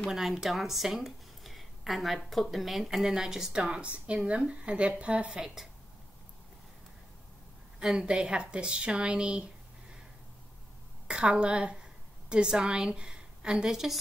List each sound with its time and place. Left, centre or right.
0.1 s speech: centre
7.8 s a woman's voice: centre
11.1 s a woman's voice: centre